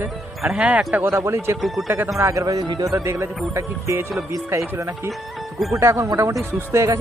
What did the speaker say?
আর হ্যাঁ, একটা কথা বলি, যে কুকুরটাকে তোমরা আগের বারে ভিডিওতে দেখলে যে কুকুরটা কি খেয়েছিল, বিষ খাইয়েছিল না কি, কুকুরটা এখন মোটামুটি সুস্থ হয়ে গেছে।